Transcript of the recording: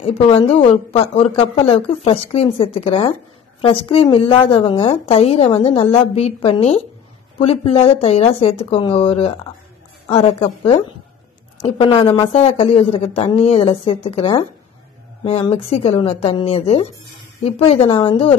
இப்போ வந்து ஒரு கப் அளவுக்கு ஃப்ரெஷ் க்ரீம் சேர்த்துக்கிறேன். ஃப்ரெஷ் க்ரீம் இல்லாதவங்க தயிரை வந்து நல்லா பீட் பண்ணி புளிப்பில்லாத தயிராக சேர்த்துக்கோங்க, ஒரு அரை கப்பு. இப்போ நான் அந்த மசாலா கழுவி வச்சுருக்க தண்ணியை இதில் சேர்த்துக்கிறேன். மிக்சி கழுவுன தண்ணி அது. இப்போ இதை நான் வந்து ஒரு